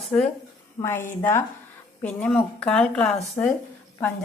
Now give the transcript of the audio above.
മൈദ, പിന്നെ 3/4 ഗ്ലാസ്.